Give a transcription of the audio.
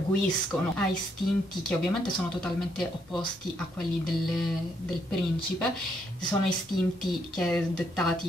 Arguiscono, ha istinti che ovviamente sono totalmente opposti a quelli del principe, sono istinti che dettati